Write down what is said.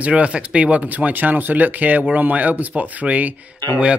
0FXB, welcome to my channel. So look here, we're on my OpenSpot 3 and we are